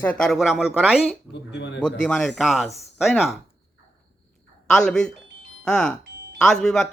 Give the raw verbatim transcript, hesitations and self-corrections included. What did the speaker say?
তার উপর আমল করাই বুদ্ধিমানের বুদ্ধিমানের কাজ, তাই না? আল হ্যাঁ, আজ বিবাদ।